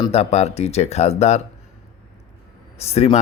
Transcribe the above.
जनता पार्टीचे खासदार श्रीमान.